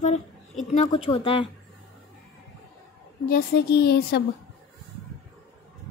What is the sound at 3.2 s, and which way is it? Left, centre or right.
Speech, left.